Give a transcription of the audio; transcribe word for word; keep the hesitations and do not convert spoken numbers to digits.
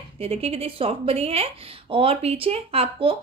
ये देखिए कितनी सॉफ्ट बनी है और पीछे आपको।